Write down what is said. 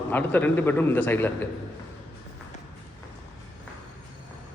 அடுத்த ரெண்டு பெட்ரூம் இந்த சைடில் இருக்குது.